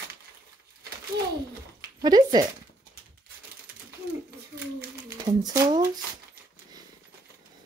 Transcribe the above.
Yay. What is it? Pencils. Pencils.